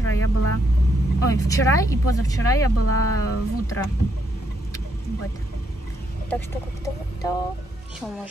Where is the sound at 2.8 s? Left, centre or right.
Left.